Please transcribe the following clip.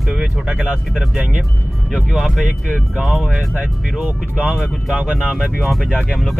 हुए छोटा कैलाश की तरफ जाएंगे, जो कि वहाँ पे एक गांव है, शायद पिरो कुछ गांव है, कुछ गांव का नाम है भी, वहाँ पे जाके हम लोग।